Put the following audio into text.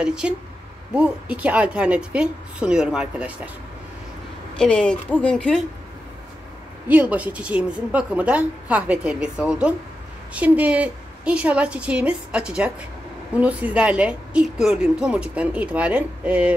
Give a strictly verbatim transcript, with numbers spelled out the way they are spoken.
İçin bu iki alternatifi sunuyorum arkadaşlar. Evet, bugünkü yılbaşı çiçeğimizin bakımı da kahve telvesi oldu. Şimdi inşallah çiçeğimiz açacak. Bunu sizlerle ilk gördüğüm tomurcuktan itibaren e,